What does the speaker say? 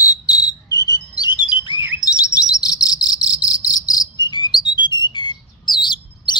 (no speech)